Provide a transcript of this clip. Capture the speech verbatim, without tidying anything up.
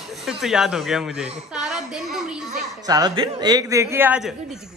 तो याद हो गया मुझे। सारा दिन तुम रील्स देखते हो। सारा दिन एक देखी आज।